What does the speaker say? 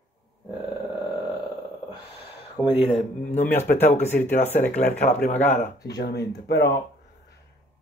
Come dire, non mi aspettavo che si ritirasse Leclerc alla prima gara, sinceramente, però.